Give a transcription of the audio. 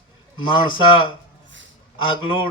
Mansa, આગલોડ.